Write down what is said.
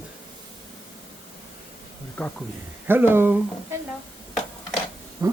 우리 까꿍이. Hello. Hello.